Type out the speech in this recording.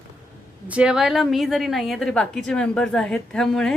जेवायला मी जरी नाही आहे तरी बाकीचे मेंबर्स आहेत, त्यामुळे.